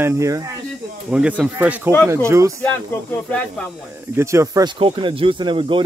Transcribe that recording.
And here, we're gonna get some fresh coconut juice. Get you a fresh coconut juice and then we go.